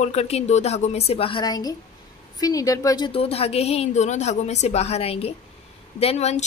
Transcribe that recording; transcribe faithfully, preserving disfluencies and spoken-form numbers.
Fold करके इन दो धागों में से बाहर आएंगे। फिर नीडल पर जो दो धागे हैं इन दोनों धागों में से बाहर आएंगे। Then one.